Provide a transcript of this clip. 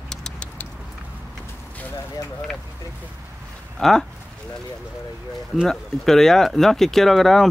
¿No le salía mejor aquí, Cristian? ¿Ah? No le salía mejor aquí, allá. No, pero ya, no, es que quiero agarrar un